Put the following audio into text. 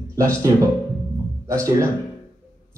Last year po. Last year lang.